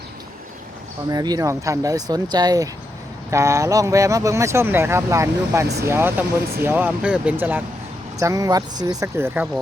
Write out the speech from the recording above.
พ่อแม่พี่น้องท่านใดสนใจ กะลองแวะมาเบิ่งมาชมได้ครับร้านอยู่บ้านเสียวตำบลเสียวอำเภอเบญจลักษ์จังหวัดศรีสะเกษครับผม